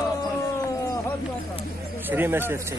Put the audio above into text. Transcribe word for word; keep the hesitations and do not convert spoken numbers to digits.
شري ما شافت.